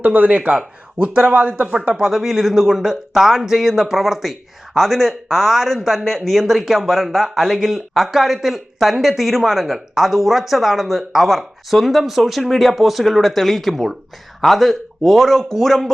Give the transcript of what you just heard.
ന്നതിനേക്കാൾ ഉത്തരവാദിത്തപ്പെട്ട പദവിയിലിരുന്നു കൊണ്ട് താൻ ചെയ്യുന്ന പ്രവൃത്തി അതിന് ആരും തന്നെ നിയന്ത്രിക്കാൻ വരണ്ട, അല്ലെങ്കിൽ അക്കാര്യത്തിൽ തന്റെ തീരുമാനങ്ങൾ അത് ഉറച്ചതാണെന്ന് അവർ സ്വന്തം സോഷ്യൽ മീഡിയ പോസ്റ്റുകളിലൂടെ തെളിയിക്കുമ്പോൾ അത് ഓരോ കൂരമ്പ്.